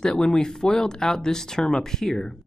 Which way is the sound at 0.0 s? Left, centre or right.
Centre.